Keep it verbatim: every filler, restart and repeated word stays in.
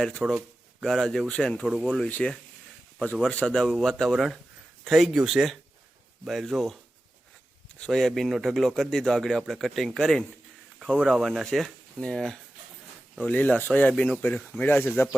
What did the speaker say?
થોડોક ગારા જેવું છે ને થોડુંક ઓલું છે. પાછું વરસાદ આવું વાતાવરણ થઈ ગયું છે બહાર. જો, સોયાબીનનો ઢગલો કરી દીધો. આગળ આપણે કટિંગ કરીને ખવડાવવાના છે ને લીલા સોયાબીન ઉપર મળ્યા છે. ઝપટ.